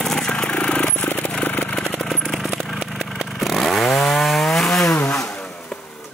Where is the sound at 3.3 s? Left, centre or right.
Centre.